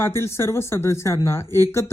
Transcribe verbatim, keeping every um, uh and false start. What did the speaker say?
सर्व सदस्यांना एकत्र.